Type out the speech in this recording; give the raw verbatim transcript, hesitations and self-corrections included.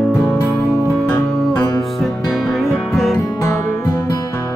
Ooh, sit the rippling water.